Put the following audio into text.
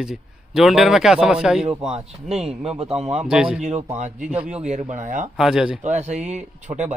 जी। John Deere में क्या समस्या आई? 5205 नहीं मैं बताऊंगा, 5205 जी। जब यो घेर बनाया, हाँ जी हाँ जी, तो ऐसे ही छोटे।